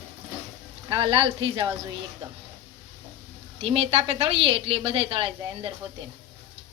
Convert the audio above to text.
આવા લાલ થઈ જવા જોઈએ એકદમ. ધીમે તાપે તળીએ એટલે બધાય તળાઈ જાય અંદર હોતે.